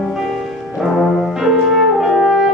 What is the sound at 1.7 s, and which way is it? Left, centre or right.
French horn, centre.